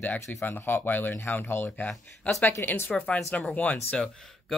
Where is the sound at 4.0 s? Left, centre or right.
Centre.